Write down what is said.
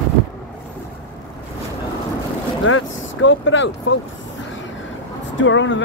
Let's scope it out, folks. Let's do our own